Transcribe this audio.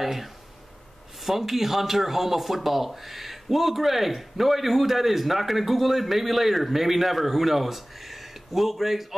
Funky Hunter, home of football. Will Gragg, no idea who that is. Not going to Google it. Maybe later, maybe never. Who knows? Will Gragg's